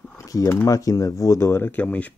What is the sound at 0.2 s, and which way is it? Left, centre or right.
Speech, left.